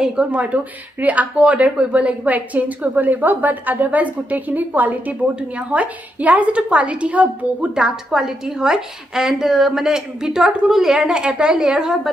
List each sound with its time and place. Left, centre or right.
0.0 s a woman's voice: centre